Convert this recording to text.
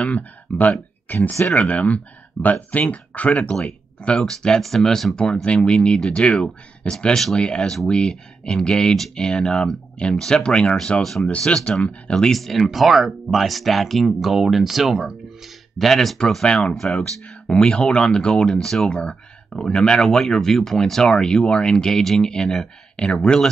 But consider them, but think critically. Folks, that's the most important thing we need to do, especially as we engage in separating ourselves from the system, at least in part by stacking gold and silver. That is profound, folks. When we hold on to gold and silver, no matter what your viewpoints are, you are engaging in a real